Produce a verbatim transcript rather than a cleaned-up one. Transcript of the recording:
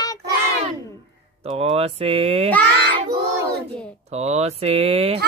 त से तरबूज, थ से।